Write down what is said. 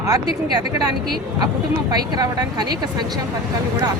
ఆర్థికంగా ఎదగడానికి, ఆ కుటుంబం పైకి రావడానికి అనేక సంక్షేమ పథకాలను కూడా.